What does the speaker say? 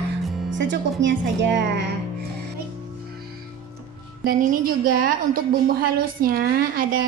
Secukupnya saja. Dan ini juga untuk bumbu halusnya ada.